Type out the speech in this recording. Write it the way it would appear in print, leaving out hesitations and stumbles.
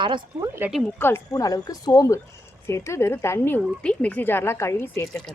அரை ஸ்பூன் இல்லாட்டி 3/4 ஸ்பூன் அளவுக்கு சோம்பு சேர்த்து வெறும் தண்ணி ஊற்றி மிக்சி ஜார்லாம் கழுவி சேர்த்துருக்கேன்.